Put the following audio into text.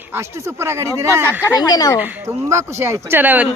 ಅಷ್ಟು ಸೂಪರ್ ಆಗಿ ಆಡಿದ್ದೀರಾ. ಹಂಗೆ ನಾವು. ತುಂಬಾ ಖುಷಿ ಆಯ್ತು. ಚೆನ್ನಾಗಿ.